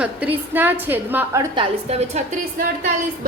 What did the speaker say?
36ના છેદમાં 48. તો હવે 36ને 48.